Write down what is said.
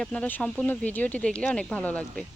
আপনারা সম্পূর্ণ ভিডিওটি দেখলে অনেক ভালো লাগবে।